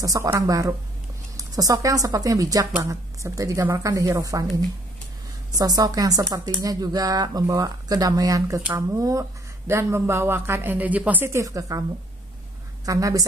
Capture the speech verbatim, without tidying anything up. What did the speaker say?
Sosok orang baru. Sosok yang sepertinya bijak banget, seperti digambarkan di Hierophant ini. Sosok yang sepertinya juga membawa kedamaian ke kamu dan membawakan energi positif ke kamu. Karena bisa